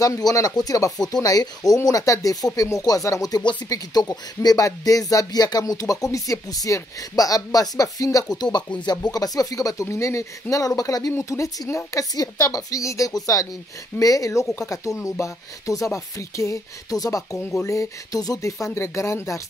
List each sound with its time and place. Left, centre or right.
0.0 s speech: left
1.1 s speech: left
8.4 s speech: left
9.1 s speech: left